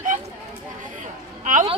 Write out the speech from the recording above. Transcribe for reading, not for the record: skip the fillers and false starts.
ఆవు.